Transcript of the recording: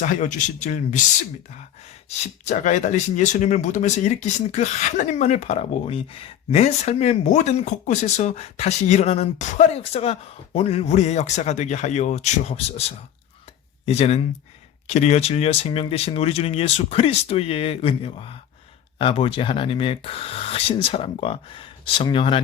하여 주실 줄 믿습니다. 십자가에 달리신 예수님을 무덤에서 일으키신 그 하나님만을 바라보니 내 삶의 모든 곳곳에서 다시 일어나는 부활의 역사가 오늘 우리의 역사가 되게 하여 주옵소서. 이제는 길이여 진리여 생명 되신 우리 주님 예수 그리스도의 은혜와 아버지 하나님의 크신 사랑과 성령 하나님.